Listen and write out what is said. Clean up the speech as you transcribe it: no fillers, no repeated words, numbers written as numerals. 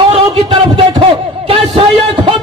औरों की तरफ देखो, कैसा ये।